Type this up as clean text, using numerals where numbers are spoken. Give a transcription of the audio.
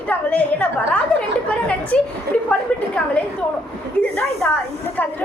இருக்காங்களே, ஏன்னா வராத ரெண்டு பேரை நினச்சி இப்படி புலம்பிட்டு இருக்காங்களேன்னு தோணும். இதுதான் இந்த கதையோட.